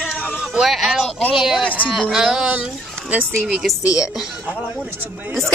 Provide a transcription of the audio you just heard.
We're out here. All I want is two burritos. Let's see if you can see it. All I want is two burritos.